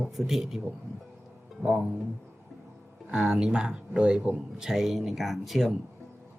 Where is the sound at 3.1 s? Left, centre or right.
Centre.